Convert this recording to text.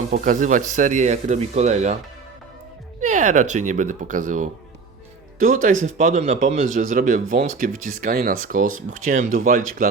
Pokazywać serię, jak robi kolega. Nie, raczej nie będę pokazywał. Tutaj sobie wpadłem na pomysł, że zrobię wąskie wyciskanie na skos, bo chciałem dowalić klatę.